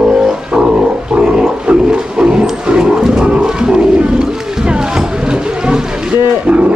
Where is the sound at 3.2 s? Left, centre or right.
Centre.